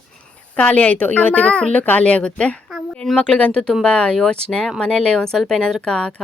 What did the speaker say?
ಖಾಲಿ ಆಯಿತು. ಇವತ್ತಿಗೆ ಫುಲ್ಲು ಖಾಲಿ ಆಗುತ್ತೆ. ಹೆಣ್ಮಕ್ಳಿಗಂತೂ ತುಂಬ ಯೋಚನೆ, ಮನೇಲಿ ಒಂದು ಸ್ವಲ್ಪ ಏನಾದರೂ.